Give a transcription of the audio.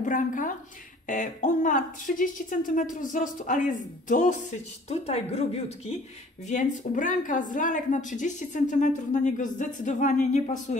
Ubranka. On ma 30 cm wzrostu, ale jest dosyć tutaj grubiutki, więc ubranka z lalek na 30 cm na niego zdecydowanie nie pasuje.